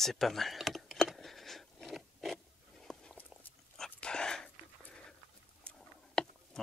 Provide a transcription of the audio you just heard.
C'est pas mal. Hop.